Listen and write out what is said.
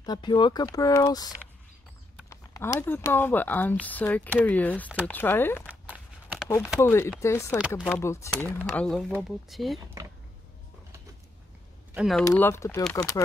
Tapioca pearls. I don't know, but I'm so curious to try it. Hopefully it tastes like a bubble tea. I love bubble tea. And I love tapioca pearls.